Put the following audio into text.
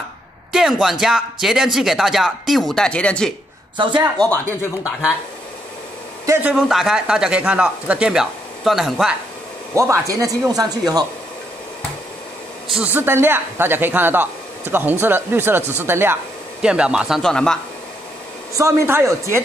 电管家节电器给大家，第5代节电器。首先，我把电吹风打开，电吹风打开，大家可以看到这个电表转得很快。我把节电器用上去以后，指示灯亮，大家可以看得到这个红色的、绿色的指示灯亮，电表马上转得慢，说明它有节。